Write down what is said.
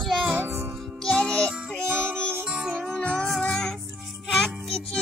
Dress. Get it pretty soon or less. Packaging.